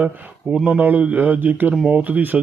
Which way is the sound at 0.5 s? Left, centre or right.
Right.